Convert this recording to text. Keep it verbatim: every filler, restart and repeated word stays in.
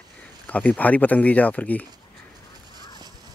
काफ़ी भारी पतंग थी जाफ़र की।